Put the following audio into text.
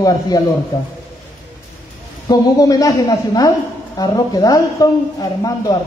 García Lorca, con un homenaje nacional a Roque Dalton, Armando.